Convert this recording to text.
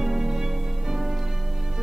(no speech)